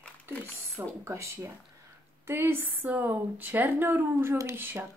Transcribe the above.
Ty jsou, ukaž je. Ty jsou černorůžový šaty.